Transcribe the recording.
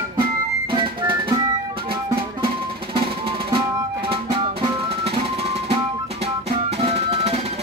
(no speech)